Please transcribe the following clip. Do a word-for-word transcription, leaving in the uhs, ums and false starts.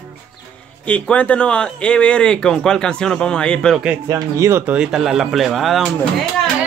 Y cuéntenos, Ever, con cuál canción nos vamos a ir, pero que se han ido todita la, la plebada, hombre.